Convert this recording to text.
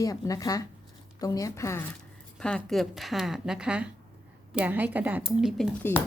ยบนะคะ ตรงนี้ผ่าเกือบขาดนะคะ อย่าให้กระดาษตรงนี้เป็นจีบ